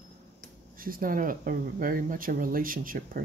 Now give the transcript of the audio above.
She's not a very much a relationship person.